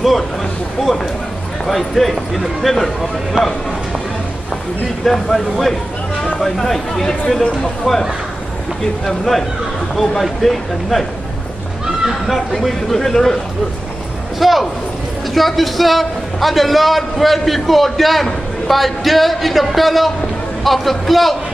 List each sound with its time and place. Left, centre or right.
1.7 s a man's voice: centre
3.4 s speech: right
5.0 s speech: centre
9.0 s a man's voice: centre
11.8 s a sound: centre
12.3 s a man's voice: centre
14.4 s a man's voice: centre